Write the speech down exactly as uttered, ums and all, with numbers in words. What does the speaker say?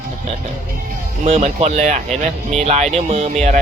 มือเหมือนคนเลยอ่ะ เห็นไหมมีลายนิ้วมือมีอะไร